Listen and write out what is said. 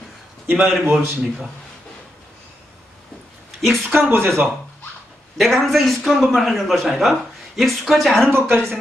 이 말이 무엇입니까? 익숙한 곳에서 내가 항상 익숙한 것만 하는 것이 아니라 익숙하지 않은 것까지.